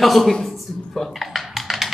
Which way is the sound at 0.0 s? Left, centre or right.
Centre.